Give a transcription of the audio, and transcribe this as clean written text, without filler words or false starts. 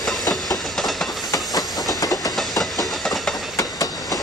(no speech)